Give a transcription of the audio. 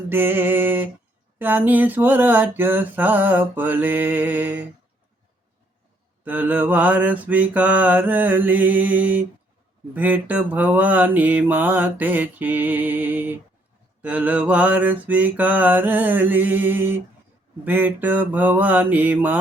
त्यांनी स्वराज्य स्थापले. तलवार स्वीकारली भेट भवानी मातेची, तलवार स्वीकारली भेट भवानी.